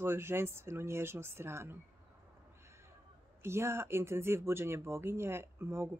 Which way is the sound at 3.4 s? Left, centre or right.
Right.